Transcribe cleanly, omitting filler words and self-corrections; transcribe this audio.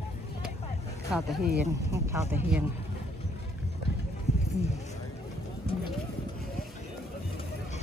ខោតាហ៊ានខោតាហ៊ាន។